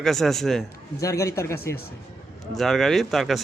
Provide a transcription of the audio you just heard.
কাছে আছে? যার গাড়ি তার কাছে আছে। যার গাড়ি তার কাছে।